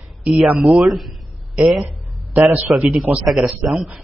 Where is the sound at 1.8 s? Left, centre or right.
Right.